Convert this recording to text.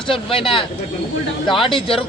పైన దాడి.